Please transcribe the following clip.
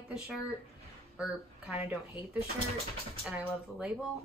The shirt, or kind of don't hate the shirt, and I love the label.